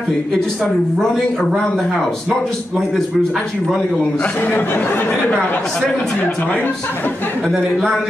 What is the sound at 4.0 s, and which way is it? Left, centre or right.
Speech, left.